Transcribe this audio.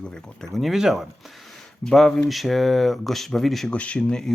Wieku. Tego nie wiedziałem. Bawili się gościnnie i